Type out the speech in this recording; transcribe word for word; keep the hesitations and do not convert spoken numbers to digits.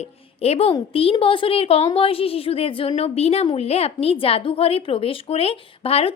এবং তিন বছরের কম বয়সী শিশুদের জন্য বিনামূল্যে আপনি জাদুঘরে প্রবেশ করে ভারত।